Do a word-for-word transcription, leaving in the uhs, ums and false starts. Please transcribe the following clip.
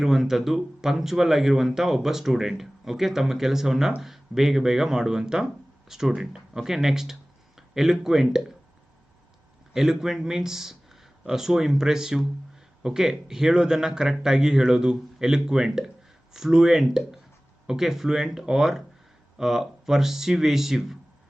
ಇರುವಂಥದ್ದು, ಪಂಕ್ಚುವಲ್ ಆಗಿರುವಂಥ ಒಬ್ಬ ಸ್ಟೂಡೆಂಟ್. ಓಕೆ, ತಮ್ಮ ಕೆಲಸವನ್ನು ಬೇಗ ಬೇಗ ಮಾಡುವಂಥ student. Okay, next, eloquent. Eloquent means so impressive. Okay, ಹೇಳೋದನ್ನು ಕರೆಕ್ಟಾಗಿ ಹೇಳೋದು eloquent. Fluent, okay, fluent or persuasive.